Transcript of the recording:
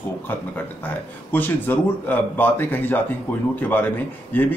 को खत्म कर देता है। कुछ जरूर बातें कही जाती हैं कोहिनूर के बारे में, ये भी।